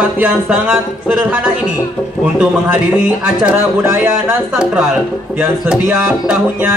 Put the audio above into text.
Yang sangat sederhana ini untuk menghadiri acara budaya nan sakral yang setiap tahunnya.